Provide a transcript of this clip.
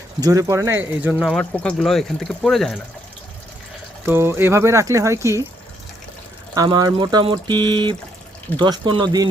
জোরে পড়ে না, এই জন্য আমার পোকাগুলো এখান থেকে পড়ে যায় না। তো এভাবে রাখলে হয় কি, আমার মোটামুটি 10-15 দিন।